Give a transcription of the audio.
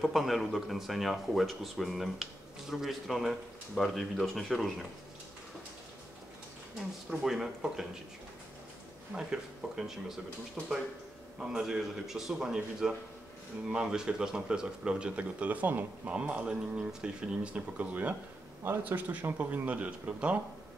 Po panelu do kręcenia, kółeczku słynnym. Z drugiej strony bardziej widocznie się różnią. Więc spróbujmy pokręcić. Najpierw pokręcimy sobie czymś tutaj. Mam nadzieję, że się przesuwa, nie widzę. Mam wyświetlacz na plecach wprawdzie tego telefonu. Mam, ale w tej chwili nic nie pokazuje. Ale coś tu się powinno dziać, prawda?